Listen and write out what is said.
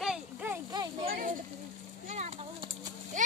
गई गई गई।